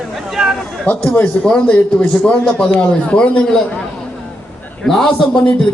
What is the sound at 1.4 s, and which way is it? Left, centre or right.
A man's voice, centre.